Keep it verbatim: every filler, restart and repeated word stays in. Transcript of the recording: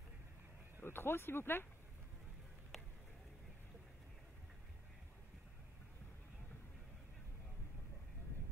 Au trot, s'il vous plaît.